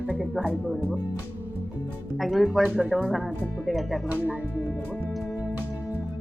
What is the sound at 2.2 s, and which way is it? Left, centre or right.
Speech, centre.